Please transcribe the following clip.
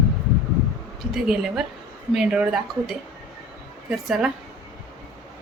तिथे गेल्यावर main road दाखवते. तर चला.